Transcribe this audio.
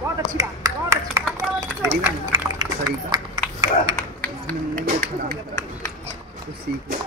बहुत अच्छी बात, बहुत अच्छी बात। तेरी बहन फरीदा, इसमें भी अच्छा डांस करा, कुछ सीख।